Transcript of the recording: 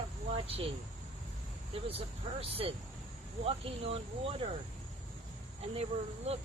Watching. There was a person walking on water, and they were looking.